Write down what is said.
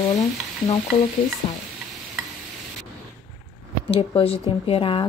Não coloquei sal. Depois de temperado,